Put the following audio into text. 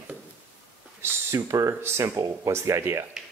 Super simple was the idea.